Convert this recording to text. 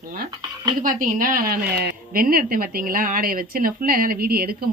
இது பார்த்தீங்கன்னா நான் வெண்ணெய் எடுத்தேன் பார்த்தீங்களா, ஆடையை வச்சு நான் ஃபுல்லாக என்னால் வீடியோ எடுக்க.